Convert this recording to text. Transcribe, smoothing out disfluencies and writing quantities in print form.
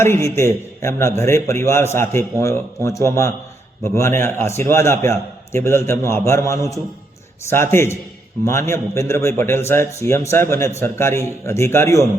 રીતે એમના ઘરે પરિવાર સાથે પહોંચવામાં ભગવાને આશીર્વાદ આપ્યા તે બદલ તેમનો આભાર માનું છું. સાથે જ માન્ય ભૂપેન્દ્રભાઈ પટેલ સાહેબ, સીએમ સાહેબ અને સરકારી અધિકારીઓનો.